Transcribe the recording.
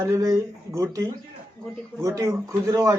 आलेलो आहे घोटी खुर्दवाडी.